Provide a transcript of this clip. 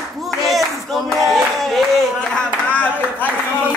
Por esses como é. Respeita, é a máfia, filho.